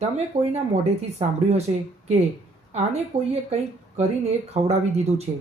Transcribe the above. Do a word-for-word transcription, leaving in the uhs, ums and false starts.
તમે કોઈના મોઢેથી સાંભળ્યું હશે કે આને કોઈએ કંઈક કરીને ખવડાવી દીધું છે.